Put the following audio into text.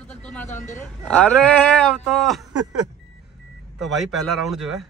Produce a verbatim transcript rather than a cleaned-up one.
तक तो ना जान दे रहे। अरे अब तो तो भाई पहला राउंड जो है।